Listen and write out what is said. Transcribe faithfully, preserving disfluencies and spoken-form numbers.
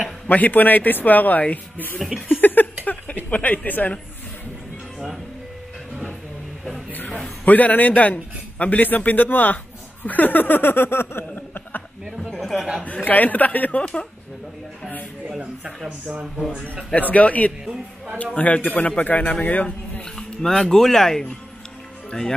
May hiponitis pa ako ay. Hiponitis. Hiponitis ano? Hoy Dan, ano yun Dan? Ang bilis ng pindot mo ah. Kain na tayo. Alam, sa crab ka man po. Let's go eat. Ang healthy po ng pagkain namin ngayon. Mga gulay. Ayan.